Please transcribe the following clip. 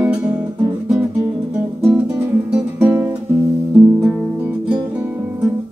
(no speech)